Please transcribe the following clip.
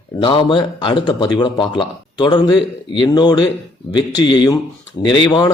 நாம அடுத்த பதிவுல பார்க்கலாம். தொடர்ந்து என்னோடு வெற்றியையும் நிறைவான